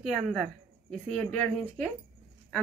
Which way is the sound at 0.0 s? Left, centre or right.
Centre.